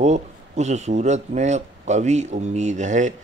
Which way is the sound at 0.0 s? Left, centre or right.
Right.